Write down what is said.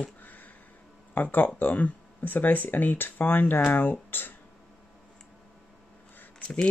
I've got them. So basically I need to find out. So